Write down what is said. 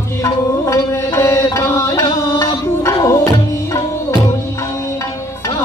めでたやくのように。